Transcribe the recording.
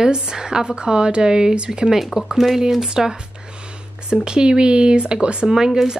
Avocados, we can make guacamole and stuff. Some kiwis, I got some mangoes.